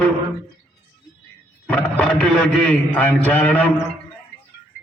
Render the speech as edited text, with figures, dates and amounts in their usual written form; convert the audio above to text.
మన పార్టీలోకి ఆయన చేరడం.